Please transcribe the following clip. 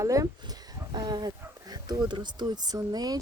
Тут ростуть.